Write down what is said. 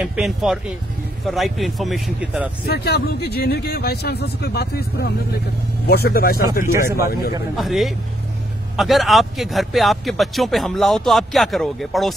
Campaign for right to information की तरफ से। सर, क्या आप लोगों की जेएनयू के वाइस चांसलर से कोई बात हुई इस पूरे हमले को लेकर? What should the Vice Chancellor do right now, in your opinion? अरे, अगर आपके घर पे आपके बच्चों पे हमला हो तो आप क्या करोगे? पड़ोसी।